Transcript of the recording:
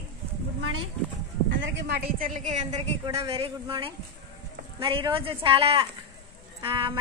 Good morning అందరికీ, మా టీచర్లకి అందరికీ కూడా very good morning. మరి ఈరోజు చాలా.